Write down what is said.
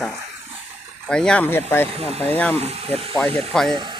พยายามเฮ็ดไปนะพยายามเฮ็ดคอยเฮ็ดคอย